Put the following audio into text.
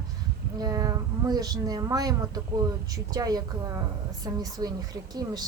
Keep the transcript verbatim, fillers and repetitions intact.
Е, Ми ж не маємо такого чуття, як е, самі свині хряки між.